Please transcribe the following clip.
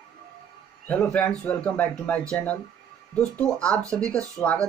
Hello friends, welcome back to my channel. दोस्तों आप सभी का स्वागत।